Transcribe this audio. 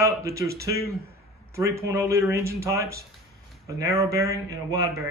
Out that there's two 3.0 liter engine types, a narrow bearing and a wide bearing.